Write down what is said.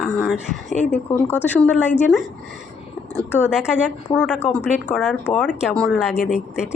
আর এই দেখুন কত সুন্দর লাগছে না? তো দেখা যাক পুরোটা কমপ্লিট করার পর কেমন লাগে দেখতে।